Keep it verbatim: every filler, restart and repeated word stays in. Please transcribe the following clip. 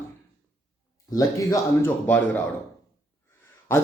లక్కీగా ఆ నుంచి ఒక బాడీ రావడం.